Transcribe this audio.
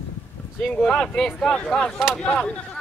Singur. Calm, Cresc, calm, calm, calm, calm.